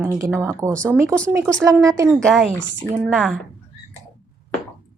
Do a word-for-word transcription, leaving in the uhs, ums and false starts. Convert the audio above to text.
Ang ginawa ko. So, mikos-mikos lang natin, guys. Yun na.